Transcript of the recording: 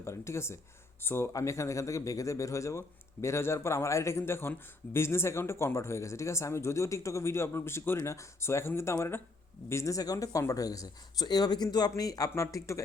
পারেন, ঠিক আছে। সো আমি এখান থেকে বেগে দিয়ে বের হয়ে যাব। বের হয়ে যাওয়ার পর আমার আইডিটা কিন্তু এখন বিজনেস অ্যাকাউন্টে কনভার্ট হয়ে গেছে, ঠিক আছে। আমি যদিও টিকটকে ভিডিও আপলোড বেশি করি না, সো এখন কিন্তু আমার এটা বিজনেস অ্যাকাউন্টে কনভার্ট হয়ে গেছে। সো এভাবে কিন্তু আপনি আপনার টিকটক।